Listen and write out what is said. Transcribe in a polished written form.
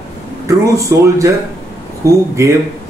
True soldier who gave